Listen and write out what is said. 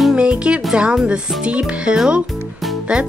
Make it down the steep hill? Let's